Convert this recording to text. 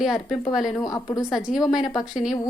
అర్పింపవలెను. అప్పుడు సజీవమైన పక్షిని.